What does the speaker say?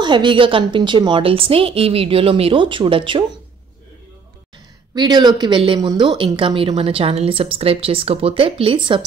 హెవీగా కనిపించే మోడల్స్ని ఈ వీడియోలో మీరు చూడొచ్చు. వీడియోలోకి వెళ్లే ముందు ఇంకా మీరు మన ఛానల్ని సబ్స్క్రైబ్ చేసుకోకపోతే ప్లీజ్.